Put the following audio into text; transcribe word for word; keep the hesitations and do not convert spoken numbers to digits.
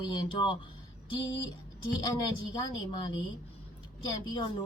ရင်တော့ဒီဒီ energy ကနေမှလေပြန်ပြီးတော့